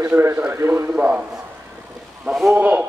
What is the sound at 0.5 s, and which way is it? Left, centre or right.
Speech, right.